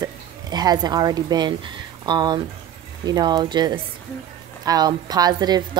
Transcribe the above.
It hasn't already been, you know, just positive.